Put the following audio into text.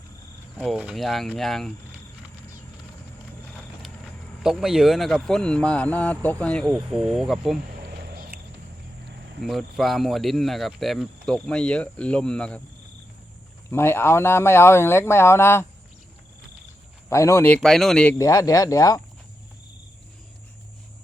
โอ้ยาง ตกไม่เยอะนะครับฝนมาหน้าตกให้โอ้โหกับผม มืดฟ้ามัวดินนะครับ แต่ตกไม่เยอะลมนะครับ ไม่เอานะไม่เอาอย่างเล็กไม่เอานะ ไปนู่นอีกไปนู่นอีกเดี๋ยวเดี๋ยวเดี๋ยว